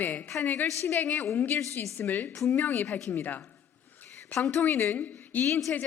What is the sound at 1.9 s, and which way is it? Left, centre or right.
A woman's voice, left.